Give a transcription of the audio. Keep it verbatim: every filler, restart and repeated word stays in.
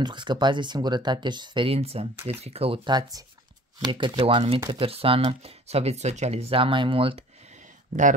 Pentru că scăpați de singurătate și suferință, veți fi căutați de către o anumită persoană sau veți socializa mai mult, dar